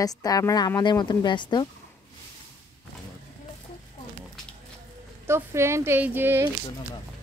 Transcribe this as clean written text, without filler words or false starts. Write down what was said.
ব্যস্ত, আমরা আমাদের মতন ব্যস্ত। তো ফ্রেন্ড, এই যে।